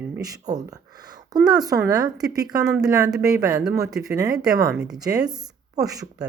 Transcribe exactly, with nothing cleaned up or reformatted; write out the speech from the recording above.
Oldu. Bundan sonra tipik hanım dilendi bey beğendi motifine devam edeceğiz. Boşluklara.